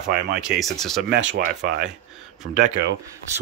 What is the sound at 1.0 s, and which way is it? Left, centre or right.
Speech, right.